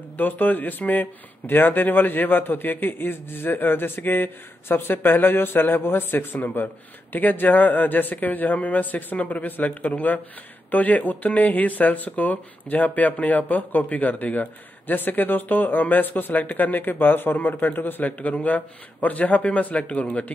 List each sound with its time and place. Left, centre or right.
0.2 s a man's voice: left